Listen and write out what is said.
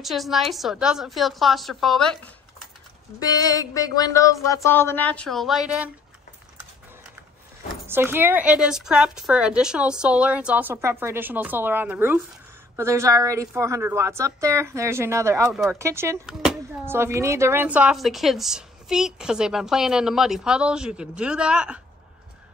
Which is nice, so it doesn't feel claustrophobic. Big, big windows, lets all the natural light in. So here it is prepped for additional solar. It's also prepped for additional solar on the roof, but there's already 400 watts up there. There's another outdoor kitchen. So if you need to rinse off the kids' feet because they've been playing in the muddy puddles, you can do that.